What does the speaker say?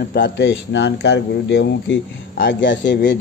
प्रातः स्नान कर गुरुदेवों की आज्ञा से वे।